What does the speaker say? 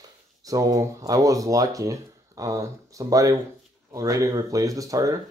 So I was lucky. Somebody already replaced the starter.